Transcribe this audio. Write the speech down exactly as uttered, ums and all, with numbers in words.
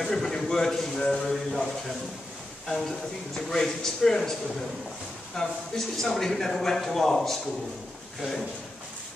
Everybody working there really loved him, and I think it was a great experience for him. Um, this is somebody who never went to art school, okay?